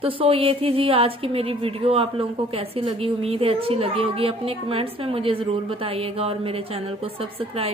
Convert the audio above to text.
तो ये थी जी आज की मेरी वीडियो। आप लोगों को कैसी लगी? उम्मीद है अच्छी लगी होगी। अपने कमेंट्स में मुझे ज़रूर बताइएगा और मेरे चैनल को सब्सक्राइब।